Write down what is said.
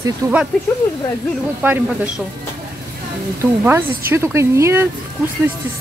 Туба, ты что будешь брать, Зуля? Вот парень подошел. Туба, здесь что только нет, вкусности.